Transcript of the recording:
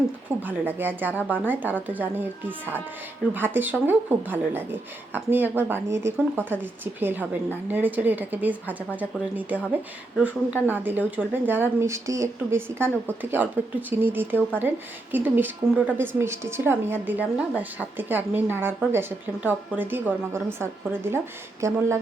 খুব ভালো লাগে। আর যারা বানায় তারা তো জানে এর কী স্বাদ। একটু ভাতের সঙ্গেও খুব ভালো লাগে। আপনি একবার বানিয়ে দেখুন, কথা দিচ্ছি ফেল হবেন না। নেড়ে চেড়ে এটাকে বেশ ভাজা ভাজা করে নিতে হবে। রসুনটা না দিলেও চলবেন। যারা মিষ্টি একটু বেশি খান উপর থেকে অল্প একটু চিনি দিতেও পারেন, কিন্তু কুমড়োটা বেশ মিষ্টি ছিল, আমি আর দিলাম না। ব্যাস 7 থেকে 8 মিনিট নাড়ার পর গ্যাসের ফ্লেমটা অফ করে দিয়ে গরমা গরম সার্ভ করে দিলাম। কেমন লাগলো?